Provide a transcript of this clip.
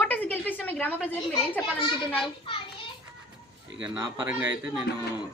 ఓటేసి గెలిపించిన మీ గ్రామ ప్రజలకు మీరు ఏం చెప్పాలనుకుంటున్నారు? ఇక నా పరంగా అయితే నేను